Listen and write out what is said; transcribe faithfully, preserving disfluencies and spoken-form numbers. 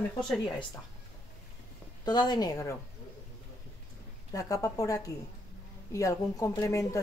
Mejor sería esta. Toda de negro. La capa por aquí y algún complemento.